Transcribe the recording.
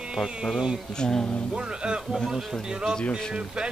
Parkları unutmuşum. Ben de söylüyorum. Gidiyorum şimdi.